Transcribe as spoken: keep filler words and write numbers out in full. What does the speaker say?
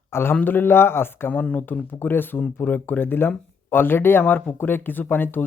আলহামদুলিল্লাহ, আজকে আমার নতুন পুকুরে চুন প্রয়োগ করে দিলাম। অলরেডি আমার পুকুরে কিছু পানি তুল।